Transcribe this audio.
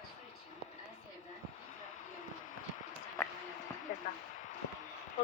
Ya está.